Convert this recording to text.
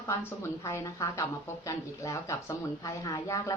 ฟาร์มสมุนไพรนะคะ กลับมาพบกันอีกแล้วกับสมุนไพรหายากและ